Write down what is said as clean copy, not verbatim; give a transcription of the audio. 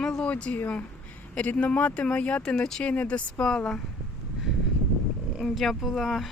Мелодію "Рідна мати моя, ти ночей не доспала". Я була.